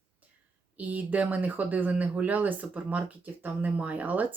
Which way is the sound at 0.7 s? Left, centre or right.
Right.